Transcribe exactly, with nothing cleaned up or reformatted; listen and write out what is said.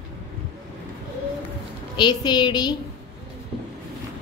ए से एड़ी।